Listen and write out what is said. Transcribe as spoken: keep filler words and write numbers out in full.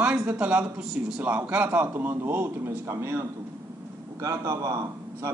Mais detalhado possível. Sei lá, o cara tava tomando outro medicamento, o cara tava, sabe?